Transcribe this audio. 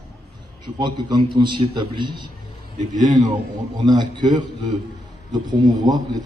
Je crois que quand on s'y établit, eh bien, on a à cœur de promouvoir les